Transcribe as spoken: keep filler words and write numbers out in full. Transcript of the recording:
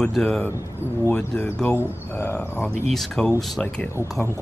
Would uh, would uh, go uh, on the East Coast, like at Oconquillo.